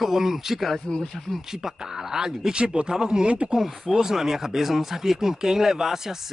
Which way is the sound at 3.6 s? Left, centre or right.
Centre.